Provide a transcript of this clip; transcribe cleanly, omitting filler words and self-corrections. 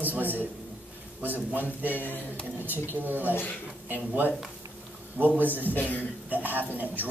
Was it one thing in particular? Like, and what was the thing that happened that